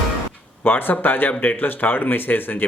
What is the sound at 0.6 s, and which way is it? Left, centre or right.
Speech, left.